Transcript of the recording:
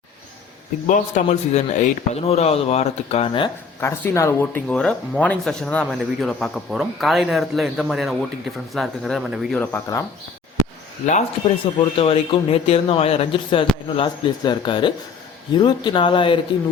Bigg Boss Tamil season 8 11வது வாரத்துக்கான கடைசி நாள் ஓட்டிங்கோட மார்னிங் செஷன் தான் நம்ம இந்த வீடியோவில் பார்க்க போகிறோம். காலை நேரத்தில் எந்த மாதிரியான ஓட்டிங் டிஃப்ரென்ஸ்லாம் இருக்குங்கிறத நம்ம இந்த வீடியோவில் பார்க்கலாம். லாஸ்ட் பிளேஸை பொறுத்த வரைக்கும் நேற்று இருந்த மாதிரி ரஞ்சித் சார் தான் இன்னும் லாஸ்ட் பிளேஸில் இருக்கார். 24,100.